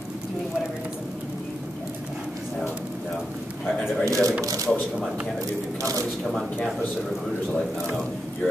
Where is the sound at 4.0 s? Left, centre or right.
Right.